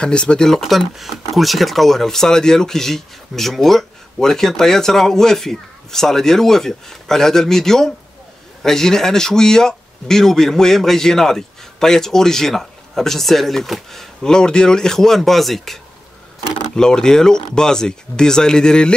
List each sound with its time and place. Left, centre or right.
0.0 s speech: centre